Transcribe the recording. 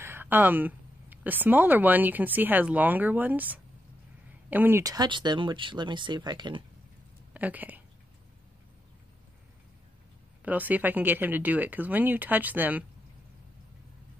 The smaller one you can see has longer ones. And when you touch them, which let me see if I can, okay. But I'll see if I can get him to do it, because when you touch them,